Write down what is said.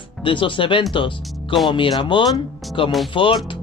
de sus eventos, como Miramón, Comonfort,